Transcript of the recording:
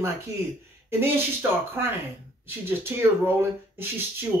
My kids. And then she started crying. She just tears rolling, and she was